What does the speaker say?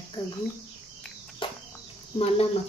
कगु माना।